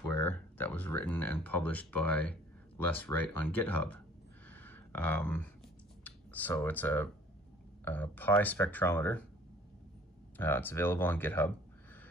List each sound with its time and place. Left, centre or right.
0.1 s speech: centre
4.5 s a sound: centre
6.0 s speech: centre
10.3 s speech: centre